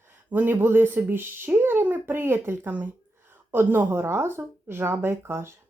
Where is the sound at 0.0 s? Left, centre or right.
Right.